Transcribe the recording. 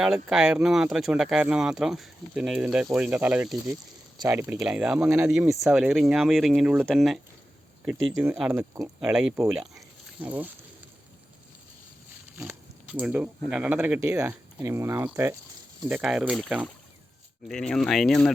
ഒരാൾ കയറിന് മാത്രം, ചൂണ്ടക്കയറിന് മാത്രം പിന്നെ ഇതിന്റെ കോഴീന്റെ തല കെട്ടിയിട്ട് ചാടി പിടിക്കില്ല. ഇതാകുമ്പോൾ അങ്ങനെ അധികം മിസ്സാവില്ല. ഈ റിങ്ങാകുമ്പോൾ ഈ റിങ്ങിന്റെ ഉള്ളിൽ തന്നെ കിട്ടിയിട്ട് അവിടെ നിൽക്കും, ഇളകിപ്പോവില്ല. അപ്പോൾ വീണ്ടും രണ്ടെണ്ണത്തിന് കിട്ടിയതാ. ഇനി മൂന്നാമത്തെ ഇതിന്റെ കയറ് വലിക്കണം. ഇനിയൊന്ന്.